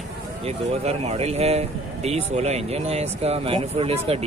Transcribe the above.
ये 2000 मॉडल है, D16 engine है इसका, मैनिफोल्ड इसका।